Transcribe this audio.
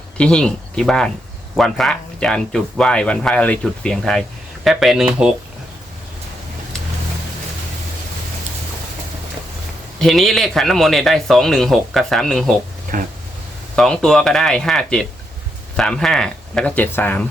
ที่หิ้งที่บ้าน วันพระอาจารย์จุดไหว้วันพระอะไรจุดเสียงไทยได้816ทีนี้เลขขันน้ำมนต์เนี่ยได้216กับ316 ครับ สองตัวก็ได้57 35แล้วก็73